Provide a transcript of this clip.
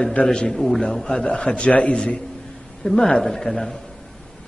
الدرجة الأولى وهذا أخذ جائزة. ما هذا الكلام؟